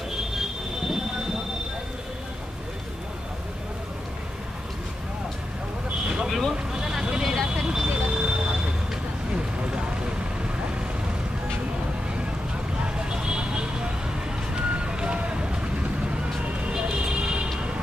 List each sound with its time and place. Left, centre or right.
0.1 s train: centre
6.2 s vehicle: centre
6.5 s vehicle: centre
12.8 s vehicle: right
16.6 s vehicle: right